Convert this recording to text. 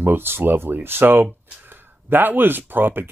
Most lovely. So that was Propaganda.